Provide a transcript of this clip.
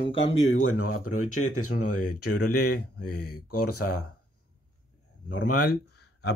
Un cambio y bueno, aproveché, este es uno de Chevrolet, Corsa normal.